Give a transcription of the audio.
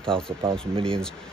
Thousands of pounds for millions.